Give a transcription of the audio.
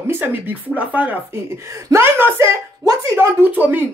Mi sɛf mi big ful afara. Na in no se wetin i dɔn du to mi,